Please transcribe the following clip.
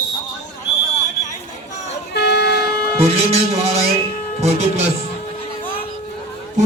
पुढली मॅच होणार आहे 40+.